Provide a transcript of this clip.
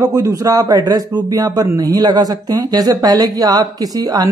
कोई दूसरा आप एड्रेस प्रूफ भी यहाँ पर नहीं लगा सकते हैं। जैसे पहले कि आप किसी